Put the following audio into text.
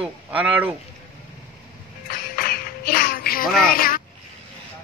ఆనాడు మన.